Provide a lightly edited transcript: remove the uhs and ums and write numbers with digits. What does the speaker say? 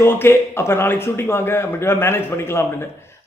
Okay, அப்போ நாளைக்கு shooting வாங்க, அப்படியே மேனேஜ் பண்ணிக்கலாம் அப்படின்னு.